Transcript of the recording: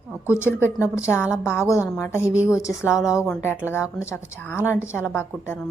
కుచ్చులు పెట్టినప్పుడు చాలా బాగోదన్నమాట, హెవీగా వచ్చేసి లావు లావుగా ఉంటాయి. అట్లా కాకుండా చాలా అంటే చాలా బాగా కుట్టారు.